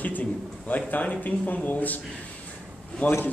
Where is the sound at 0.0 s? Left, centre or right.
Left.